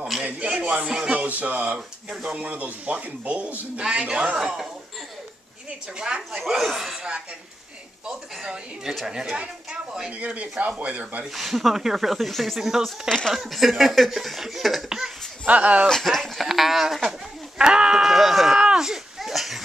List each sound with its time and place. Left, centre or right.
0.2 s music: right
1.0 s speech: right
5.9 s a woman's voice: centre
6.4 s speech: centre
8.1 s a woman's voice: centre
10.1 s speech: right
11.3 s speech: centre
12.5 s a woman's voice: centre
15.4 s speech: right
15.9 s speech: centre
17.6 s sheep: centre
18.6 s a sound: centre